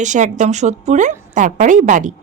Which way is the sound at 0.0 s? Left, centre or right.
Right.